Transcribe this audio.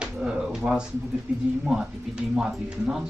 Вас буде підіймати, підіймати і фінансово.